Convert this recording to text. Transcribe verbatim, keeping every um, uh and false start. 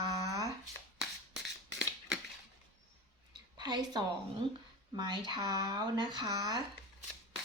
ไพ่สองไม้เท้านะคะ